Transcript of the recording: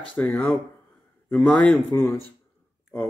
Thing out, and my influence.